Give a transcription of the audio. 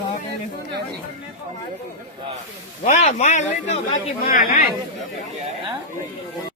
વાહ, માલ લીધો, બાકી માલ.